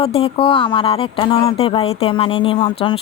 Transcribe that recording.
দেখো আমার আরেকটা ননদের বাড়িতে মানে নিমন্ত্রণ।